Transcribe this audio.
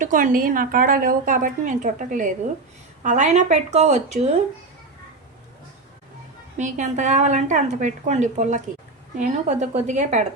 చుట్టుకోండి. నా కాడ లేవు కాబట్టి నేను చుట్టట్లేదు. అలా అయినా పెట్టుకోవచ్చు. మీకు ఎంత కావాలంటే అంత పెట్టుకోండి పుల్లకి. నేను కొద్ది కొద్దిగా పెడతాను.